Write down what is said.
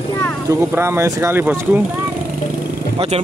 Cukup ramai sekali bosku. Ojo.